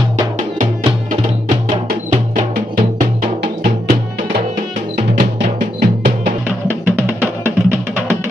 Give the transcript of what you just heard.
(no speech)